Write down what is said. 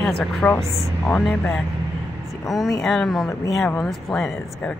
Has a cross on their back. It's the only animal that we have on this planet that's got a